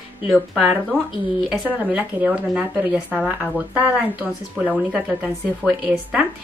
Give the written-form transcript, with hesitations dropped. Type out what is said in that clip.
leopardo, y esa también la quería ordenar, pero ya estaba agotada, entonces pues la única que alcancé fue esta.